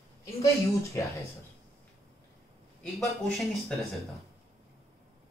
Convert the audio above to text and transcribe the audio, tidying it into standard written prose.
इनका यूज क्या है सर? एक बार क्वेश्चन इस तरह से था।